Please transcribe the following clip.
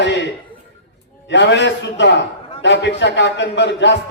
आहे. यावेळेस सुद्धा त्यापेक्षा काकणभर जास्त.